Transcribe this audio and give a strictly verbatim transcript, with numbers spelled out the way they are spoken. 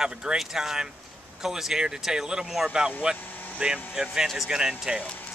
Have a great time. Coley's here to tell you a little more about what the event is going to entail.